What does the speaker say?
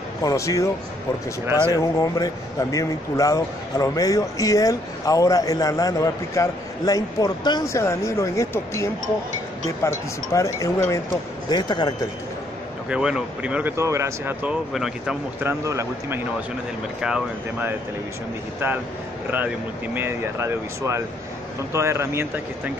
Conocido porque su padre es un hombre también vinculado a los medios, y él ahora en la nos va a explicar la importancia, Danilo, en estos tiempos de participar en un evento de esta característica. Ok, bueno, primero que todo, gracias a todos. Bueno, aquí estamos mostrando las últimas innovaciones del mercado en el tema de televisión digital, radio multimedia, radio visual. Son todas herramientas que están